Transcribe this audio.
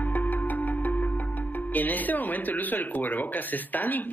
En este momento el uso del cubrebocas es tan